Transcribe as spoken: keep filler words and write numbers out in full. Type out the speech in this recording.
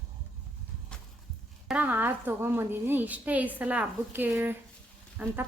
ಥರ ಹಾರ ತೊಗೊಂಬಂದಿದ್ದೀನಿ. ಇಷ್ಟೇ ಈ ಸಲ ಹಬ್ಬಕ್ಕೆ ಅಂತ.